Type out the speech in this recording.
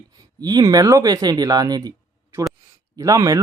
ఈ మెడలోకి వేసేయండి ఇలా అనేది. చూడ, ఇలా మెడలో.